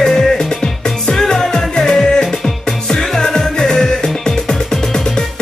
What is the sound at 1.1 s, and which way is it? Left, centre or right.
Music, left.